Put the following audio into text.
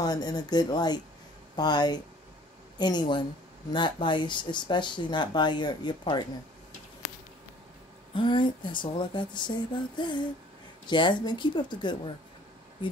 In a good light by anyone, not by, especially not by your partner. All right, that's all I got to say about that. Jasmine, keep up the good work.